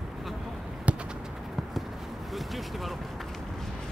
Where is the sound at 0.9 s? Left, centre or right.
Right.